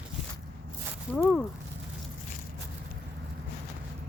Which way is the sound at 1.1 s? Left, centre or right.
Centre.